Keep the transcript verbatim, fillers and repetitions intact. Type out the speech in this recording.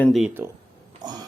Dito.